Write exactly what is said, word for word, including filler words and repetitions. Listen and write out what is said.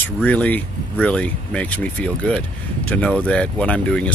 Really, really makes me feel good to know that what I'm doing is